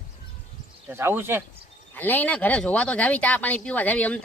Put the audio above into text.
તો જવું છે? હાલ ને, એના ઘરે જોવા તો જાવી, ચા પાણી પીવા જાવી. અમ.